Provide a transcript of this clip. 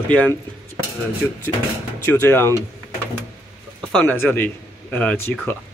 边，就这样放在这里，即可。